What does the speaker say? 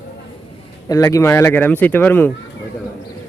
এর লাগি মায়া লাগে। আমি চাইতে পারমু?